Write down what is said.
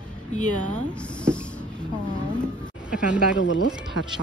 Yes. I found a bag of Littlest Pet Shop.